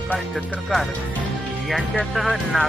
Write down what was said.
प्रकाश चत्रकार यांच्यासह.